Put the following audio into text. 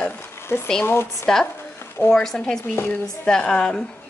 Of the same old stuff, or sometimes we use the